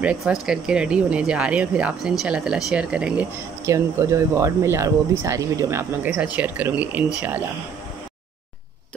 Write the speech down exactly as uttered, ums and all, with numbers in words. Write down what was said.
Breakfast करके ready होने जा रहे हैं, फिर आपसे इंशाअल्लाह ताला शेयर करेंगे कि उनको जो अवार्ड मिला और वो भी सारी वीडियो मैं आप लोगों के साथ शेयर करूँगी इंशाअल्लाह। तो।